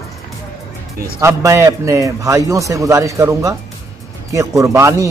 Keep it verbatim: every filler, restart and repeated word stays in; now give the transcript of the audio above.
अब मैं अपने भाइयों से गुजारिश करूंगा कि कुर्बानी।